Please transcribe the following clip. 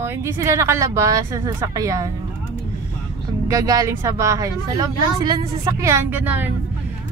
Hindi sila nakalabas sa sasakyan. Gagaling sa bahay. Sa loob lang sila ng sasakyan, ganun.